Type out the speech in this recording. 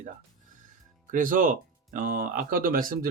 그래서 아까도 말씀드렸.